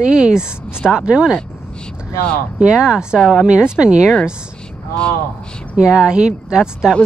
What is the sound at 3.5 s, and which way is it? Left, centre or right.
Speech, right.